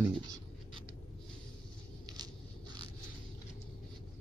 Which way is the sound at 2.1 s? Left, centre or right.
Centre.